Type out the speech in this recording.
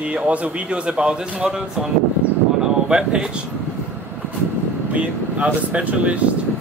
See also videos about these models on our webpage. We are the specialists.